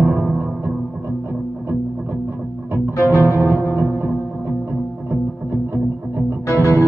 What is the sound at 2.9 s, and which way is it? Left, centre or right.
Music, left.